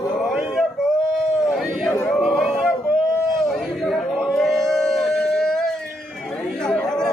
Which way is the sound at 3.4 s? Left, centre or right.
Centre.